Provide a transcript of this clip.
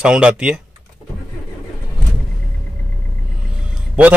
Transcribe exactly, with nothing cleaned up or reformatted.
Sound आती है। बहुत।